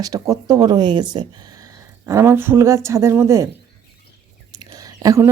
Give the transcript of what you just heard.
গাছটা কত বড় হয়ে গেছে। আর আমার ফুল গাছ ছাদের মধ্যে এখনও।